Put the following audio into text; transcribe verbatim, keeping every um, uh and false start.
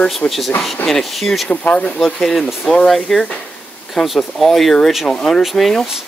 Which is a, in a huge compartment located in the floor right here. Comes with all your original owner's manuals.